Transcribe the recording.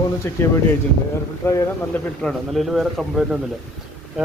ഒന്ന് ചെക്ക് ചെയ്യാൻ വേണ്ടി അയച്ചിട്ടുണ്ട്. എയർ ഫിൽറ്റർ ആയാലും നല്ല ഫിൽറ്ററാണ്, നിലവിൽ വേറെ കംപ്ലൈന്റ് ഒന്നുമില്ല.